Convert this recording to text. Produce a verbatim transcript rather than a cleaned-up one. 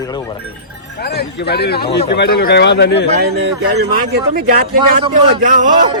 इकडे उभा राहा. काय वादा नाही. नाही नाही, त्यावेळी मागे तुम्ही जातले जात तेव्हा जा हो.